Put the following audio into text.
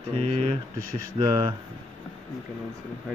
Here, this is the You can also.